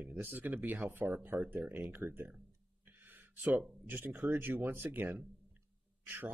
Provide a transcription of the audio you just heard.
And this is going to be how far apart they're anchored there. So just encourage you once again, try.